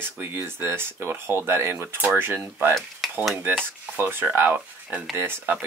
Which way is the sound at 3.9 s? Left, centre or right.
Right.